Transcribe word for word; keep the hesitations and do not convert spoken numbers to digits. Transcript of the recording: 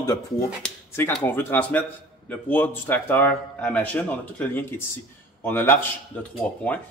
De poids. Tu sais, quand on veut transmettre le poids du tracteur à la machine, on a tout le lien qui est ici. On a l'arche de trois points.